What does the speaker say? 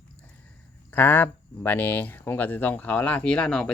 ครับบัดนี้ผมก็จะต้องขอลาพี่ลาน้องไป